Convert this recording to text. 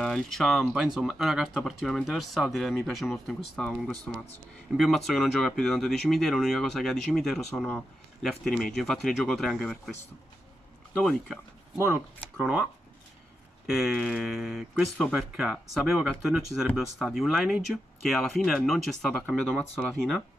Il Champa, insomma, è una carta particolarmente versatile e mi piace molto in questo mazzo. In più è un mazzo che non gioca più di tanto di cimitero, l'unica cosa che ha di cimitero sono le After Image, infatti ne gioco 3 anche per questo. Dopodiché, Mono Chronoa. E questo perché sapevo che al torneo ci sarebbero stati un Lineage, che alla fine non c'è stato, ha cambiato mazzo alla fine.